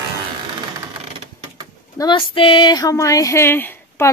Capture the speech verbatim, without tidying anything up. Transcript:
नमस्ते, हम आए हैं।